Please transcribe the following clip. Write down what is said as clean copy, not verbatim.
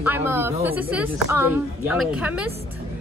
I'm a physicist. I'm a chemist.